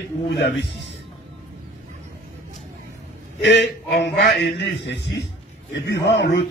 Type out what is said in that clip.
Où vous avez 6. Et on va élire ces 6, et puis on va.